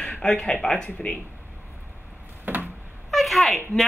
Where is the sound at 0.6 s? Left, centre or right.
Centre.